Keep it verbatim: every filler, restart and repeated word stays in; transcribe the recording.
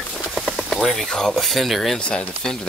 Whatever you call it, the fender inside the fender.